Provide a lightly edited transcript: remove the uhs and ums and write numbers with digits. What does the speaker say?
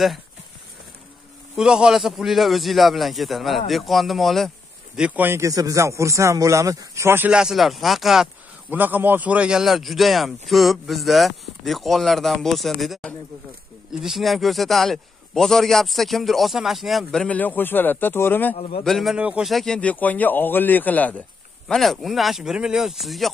Xudo xolasa pulinglar o'zinglar bilan ketadi. Mana dehqonning moli, dehqonga kelsa biz ham xursand bo'lamiz. Shoshilasizlar, faqat bunaqa mol so'raganlar juda ham ko'p bizda, dehqonlardan bo'lsin dedi. Idishini ham ko'rsatadi. Hali bozorga olib chiqsa kimdir olsa, mana shuni ham 1 million qo'shib beradi-da, to'g'rimi? 1 million qo'shsa, keyin dehqonga og'irlik qiladi. Mana undan shu 1 million sizga.